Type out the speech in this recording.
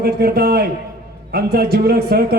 स्वागत करताय आमचा जीवलग सहकारी.